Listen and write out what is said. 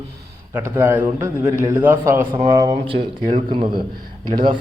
ഘട്ടത്തിലായതുകൊണ്ട് ഇവർ ലളിതാ സഹസ്രനാമം കേൾക്കുന്നത്, ലളിതാ.